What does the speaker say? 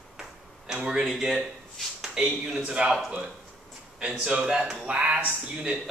And we're going to get 8 units of output. And so that last unit